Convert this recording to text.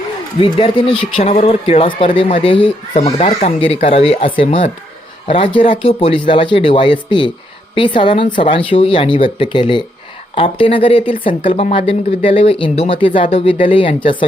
विद्यार्थ्यांनी शिक्षणाबरोबर क्रीडा स्पर्धेमध्येही चमकदार कामगिरी करावी, असे मत राज्य राखीव पोलीस दलाचे DYSP P Sadanand Sadashiv यांनी व्यक्त केले. आपटेनगर येथील संकल्प माध्यमिक विद्यालय व इंदुमती जाधव विद्यालय यांच्या.